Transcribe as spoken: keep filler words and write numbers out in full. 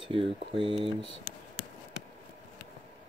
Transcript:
Two queens.